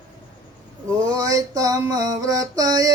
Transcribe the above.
હોય તમ વ્રત.